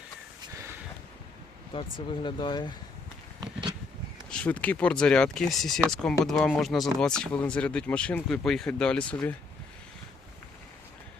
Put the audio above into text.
Так це виглядає. Швидкий порт зарядки CCS Combo 2, можна за 20 хвилин зарядити машинку і поїхати далі собі.